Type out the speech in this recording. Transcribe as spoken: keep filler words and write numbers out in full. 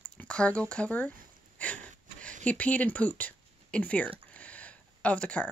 Cargo cover. He peed and pooped in fear of the car.